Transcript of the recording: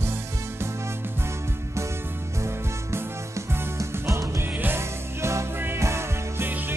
On the edge of reality.